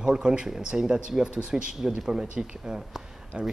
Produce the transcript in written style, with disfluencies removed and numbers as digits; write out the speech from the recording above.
Whole country and saying that you have to switch your diplomatic.